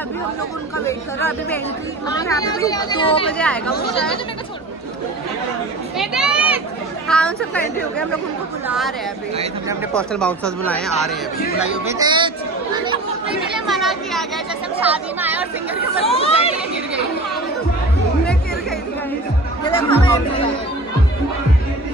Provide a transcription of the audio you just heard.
अभी हम लोग उनका वेट कर रहे हैं। अभी भी एंट्री मतलब यहाँ पे भी 2 बजे आएगा वो शायद। हाँ, उन सबका एंट्री हो गया, हम लोग उनको बुला रहे हैं अभी। हमने अपने पर्सनल बाउंसर्स बुलाए हैं, आ रहे हैं अभी। बुलाइए। के लिए मना किया गया, जैसे हम शादी में आए और सिंगर के ऊपर गिर गई। मैं गिर गई थी। ये देखो।